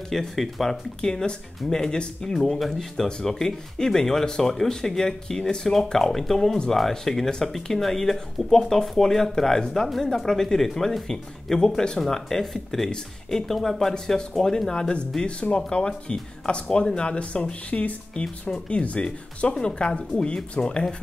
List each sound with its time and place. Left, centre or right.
0.1 s speech: centre
2.3 s speech: centre; by 20.9 s left